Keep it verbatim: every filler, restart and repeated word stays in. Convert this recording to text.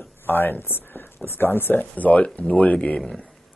eins. Das Ganze soll null geben.